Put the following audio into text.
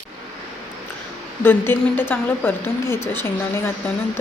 2-3 मिनटं चांगलं परतून घ्यायचं शेंगदाणे घातल्यानंतर.